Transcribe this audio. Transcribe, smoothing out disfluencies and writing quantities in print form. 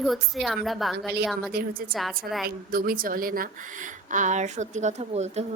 হচ্ছে আমরা বাঙালি, আমাদের হচ্ছে চা ছাড়া একদমই চলে না। আর সত্যি কথা বলতে।